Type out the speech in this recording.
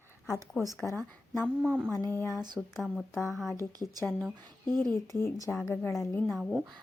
ಅದಕ್ಕೋಸ್ಕರ ನಮ್ಮ ಮನೆಯ ಸುತ್ತಮುತ್ತ ಹಾಗೆ ಕಿಚನ್ನು ಈ ರೀತಿ ಜಾಗಗಳಲ್ಲಿ ನಾವು.